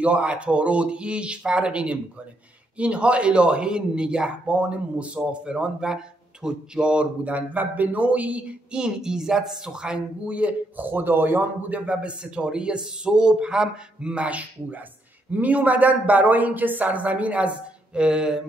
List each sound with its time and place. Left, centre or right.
0.0 s a man's voice: right
10.2 s a man's voice: right
10.8 s a man's voice: right
11.8 s a man's voice: right